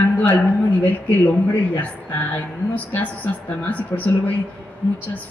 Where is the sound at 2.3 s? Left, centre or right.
Left.